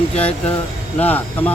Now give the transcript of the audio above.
પંચાયતના તમામ.